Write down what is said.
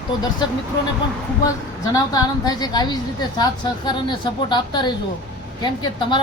તો દર્શક મિત્રોને પણ ખૂબ જ જણાવતા આનંદ થાય છે કે આવી જ રીતે સાથ, સહકાર અને સપોર્ટ આપતા રહેજો, કેમ કે તમારા.